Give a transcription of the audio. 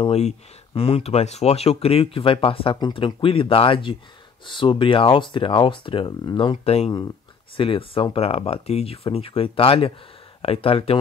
Aí muito mais forte. Eu creio que vai passar com tranquilidade sobre a Áustria. A Áustria não tem seleção para bater de frente com a Itália. A Itália tem